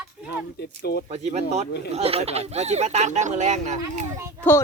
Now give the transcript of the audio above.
ทำติดตูด ว่าสิมาตด เออ ว่าสิมาตัดได้มื้อแลงนะ โพ